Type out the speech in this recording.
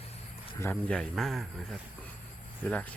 ลำใหญ่มากนะครับ เวลา